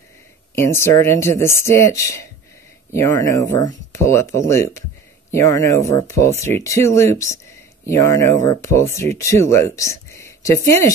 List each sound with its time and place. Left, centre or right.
0.6 s speech: centre